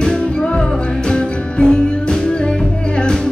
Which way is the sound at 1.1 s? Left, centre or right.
Centre.